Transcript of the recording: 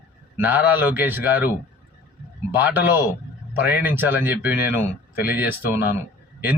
నారా లోకేష్ గారు బాటలో ప్రయాణించాలని చెప్పి నేను తెలియజేస్తూ ఉన్నాను.